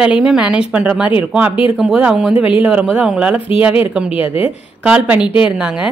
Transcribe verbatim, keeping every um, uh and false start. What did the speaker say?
வேலையுமே மேனேஜ் பண்ணுற மாதிரி இருக்கும். அப்படி இருக்கும்போது அவங்க வந்து வெளியில் வரும்போது அவங்களால ஃப்ரீயாகவே இருக்க முடியாது. கால் பண்ணிகிட்டே இருந்தாங்க.